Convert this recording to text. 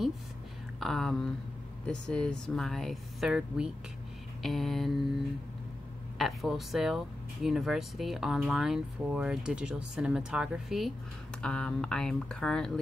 This is my third week at Full Sail University online for digital cinematography. I am currently